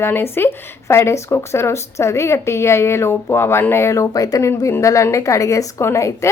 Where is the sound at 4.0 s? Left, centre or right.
Left.